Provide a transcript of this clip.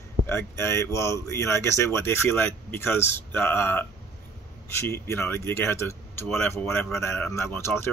Well, you know, I guess they feel like because she, you know, they get her to whatever, that I'm not going to talk to her.